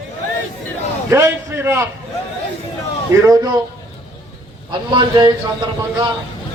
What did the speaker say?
జై శ్రీరామ్. ఈరోజు హనుమాన్ జయంతి సందర్భంగా.